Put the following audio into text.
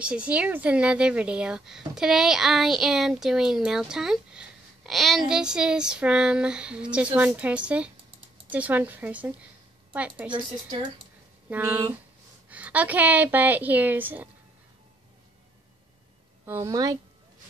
She's here with another video. Today I am doing Mailtime, and this is from just one person. Just one person. What person? Your sister. No. Me. Okay, but here's... Oh my...